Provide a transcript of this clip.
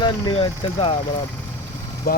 తెలుసా మన?